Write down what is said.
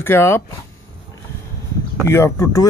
Cap, you have to twist.